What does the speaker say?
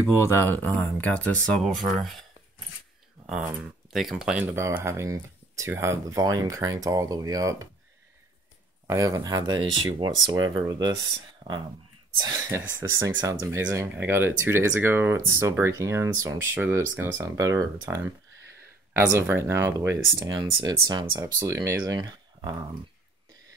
People that got this subwoofer, they complained about having to have the volume cranked all the way up. I haven't had that issue whatsoever with this. This thing sounds amazing. I got it 2 days ago. It's still breaking in, so I'm sure that it's going to sound better over time. As of right now, the way it stands, it sounds absolutely amazing.